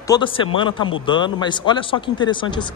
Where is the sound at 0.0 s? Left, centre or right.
Centre.